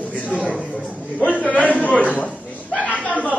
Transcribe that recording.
Push the line, boy.